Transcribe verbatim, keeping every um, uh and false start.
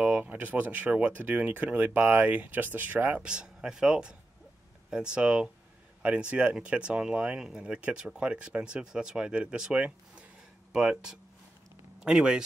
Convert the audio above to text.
I just wasn't sure what to do, and you couldn't really buy just the straps, I felt. And so I didn't see that in kits online, and the kits were quite expensive, so that's why I did it this way. But anyways,